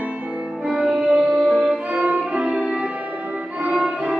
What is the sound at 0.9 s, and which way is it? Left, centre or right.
Music, right.